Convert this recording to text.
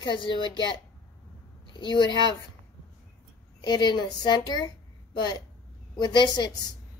Because it would get, you would have it in the center, but with this it's